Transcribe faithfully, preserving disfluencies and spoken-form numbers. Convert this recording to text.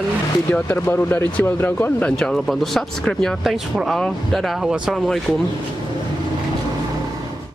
Video terbaru dari Ciwel Dragon, dan jangan lupa untuk subscribe-nya. Thanks for all. Dadah, wassalamualaikum.